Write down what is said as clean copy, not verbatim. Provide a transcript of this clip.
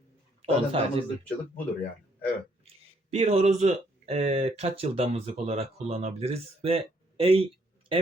Zaten Sadece damızlıkçılık budur yani. Evet. Bir horozu kaç yıl damızlık olarak kullanabiliriz ve en